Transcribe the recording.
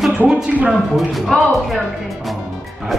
또 좋은 친구라면 보여줘. 어, 오케이, 오케이. 어.